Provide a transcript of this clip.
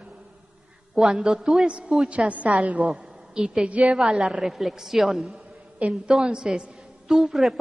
Cuando tú escuchas algo y te lleva a la reflexión, entonces tú